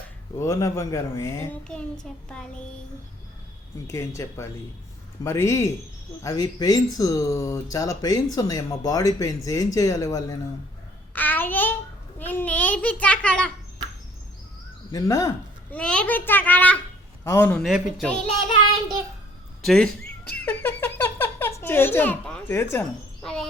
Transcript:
ఓ నా బంగారమే. ఇంకేం చెప్పాలి? ఇంకేం చెప్పాలి మరి? అవి పెయిన్స్, చాలా పెయిన్స్ ఉన్నాయమ్మా, బాడీ పెయిన్స్. ఏం చేయాలి వాళ్ళు నేను? అదే నేను నేర్పించా కదా. నిన్న నేర్పించా కదా. అవును, నేర్పించావు. చేయలేదా అంటే? చేశాను, చేశాను. మరి.